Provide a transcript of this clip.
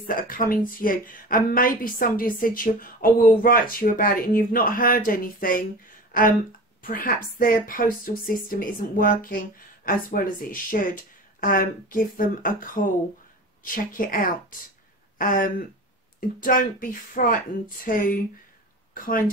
That are coming to you, and maybe somebody has said to you, oh, we'll write to you about it, and you've not heard anything. Perhaps their postal system isn't working as well as it should. Give them a call, check it out. Don't be frightened to kind